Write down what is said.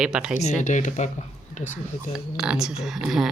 পাঠাইছে। এটা একটা পাকা, এটা। আচ্ছা, হ্যাঁ।